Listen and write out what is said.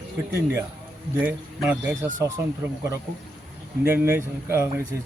Quit India day మన దేశ స్వాతంత్రం కొరకు ఇండియన్ నేషనల్ కాంగ్రెస్.